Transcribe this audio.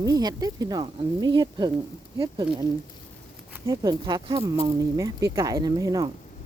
มีเห็ดเด้พี่น้องอันมีเห็ดเผิงเห็ดเผิงอัน เห็ดเผิงขาค่ำมองนี่ไหมปีไก่นั่นไหมพี่น้อง